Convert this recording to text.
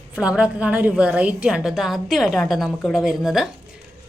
ഫ്ലവറൊക്കെ കാണാൻ ഒരു വെറൈറ്റി ആണ് കേട്ടോ. ഇത് ആദ്യമായിട്ടാണ് കേട്ടോ നമുക്കിവിടെ വരുന്നത്.